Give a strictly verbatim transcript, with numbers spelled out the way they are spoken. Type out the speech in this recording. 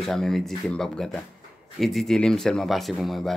Sa menm edite m pap gentan edite li, m sèlman pase pou mwen ba.